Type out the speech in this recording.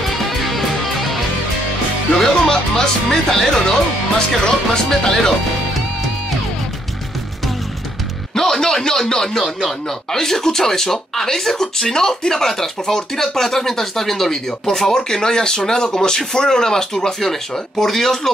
Lo veo como más metalero, ¿no? Más que rock, más metalero. No, no, no, no, no, no, no. ¿Habéis escuchado eso? ¿Habéis escuchado? Si no, tira para atrás, por favor, tira para atrás mientras estás viendo el vídeo. Por favor, que no haya sonado como si fuera una masturbación eso, ¿eh? Por Dios, lo